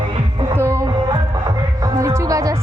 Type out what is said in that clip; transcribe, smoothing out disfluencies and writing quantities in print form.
তো লিচু গাছ আছে।